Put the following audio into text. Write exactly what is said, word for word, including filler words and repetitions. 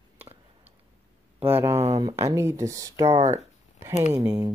But, um, I need to start painting.